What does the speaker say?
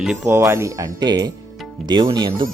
వెళ్ళిపోవాలి అంటే దేవుని యందు.